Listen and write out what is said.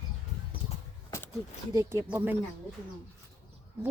ที่ได้เก็บบ่แม่นหยังเลยพี่น้อง